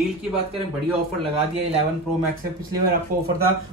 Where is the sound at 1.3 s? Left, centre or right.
Centre.